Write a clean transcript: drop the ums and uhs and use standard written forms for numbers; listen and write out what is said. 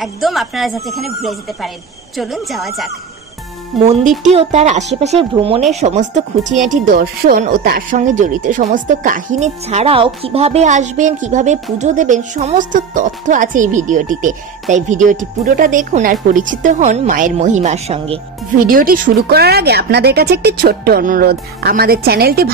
একদম আপনারা যাতে এখানে ঘুরে যেতে পারেন। চলুন যাওয়া যাক। মন্দিরটি ও তার আশেপাশে ভ্রমণের সমস্ত খুঁটিনাটি দর্শন ও তার সঙ্গে জড়িত সমস্ত কাহিনী ছাড়াও কিভাবে আসবেন, কিভাবে পুজো দেবেন সমস্ত তথ্য আছে এই ভিডিওটিতে। তাই ভিডিওটি পুরোটা দেখুন আর পরিচিত হন মায়ের মহিমার সঙ্গে। ভিডিওটি শুরু করার আগে আপনাদের কাছে একটি ছোট্ট অনুরোধ, আমাদের চ্যানেলটি